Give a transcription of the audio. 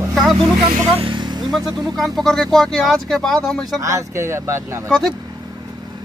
कहाँ दोनों कान पकड़, निमन से दोनों कान पकड़ के कह कि आज के बाद हम ऐसा आज के बाद ना। कथी?